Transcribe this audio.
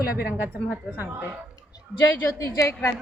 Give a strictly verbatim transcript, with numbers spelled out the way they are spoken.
गुलाबी रंगाचं महत्त्व सांगते. जय ज्योती, जय क्रांती.